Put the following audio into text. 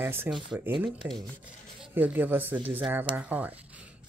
Ask him for anything. He'll give us the desire of our heart.